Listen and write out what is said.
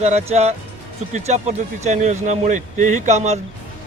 दराच्या चुकीच्या पद्धतीच्या नियोजनामुळे तेही काम आज.